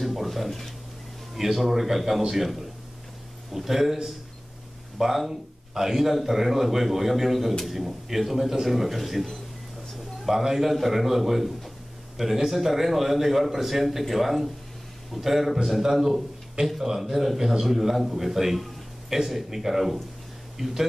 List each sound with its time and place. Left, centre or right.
0.0 s a sound: centre
0.5 s speech: centre
1.3 s a man's voice: centre
10.2 s speech: centre
12.2 s speech: right
12.5 s a man's voice: centre